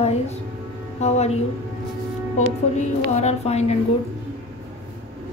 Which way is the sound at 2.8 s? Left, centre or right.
Left.